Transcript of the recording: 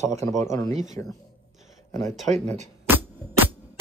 Talking about underneath here, and I tighten it.